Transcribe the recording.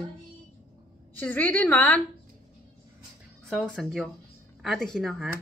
She's reading, man. So, sangyo. Ada hina ha.